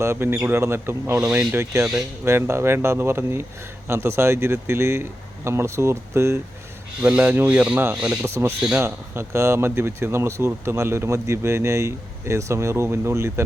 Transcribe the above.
പിന്നിൽ കൂടി നടന്നിട്ടും അവൾ മൈൻഡ് വയ്ക്കാതെ വേണ്ട വേണ്ട എന്ന് പറഞ്ഞ് അങ്ങനത്തെ സാഹചര്യത്തിൽ നമ്മൾ സുഹൃത്ത് വല്ല ന്യൂ ഇയറിനാ വല്ല ക്രിസ്മസിനാ ഒക്കെ മദ്യപിച്ച് നമ്മൾ സുഹൃത്ത് നല്ലൊരു മദ്യപാനിയായി ഏത് സമയം റൂമിന്റെ ഉള്ളിൽ തന്നെ.